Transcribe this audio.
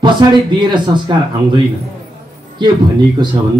पछाडि दिएर संस्कार आउँदैन। के भनिएको छ भन्दा।